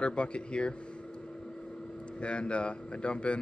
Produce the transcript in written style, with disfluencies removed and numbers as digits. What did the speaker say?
Bucket here, and I dump in.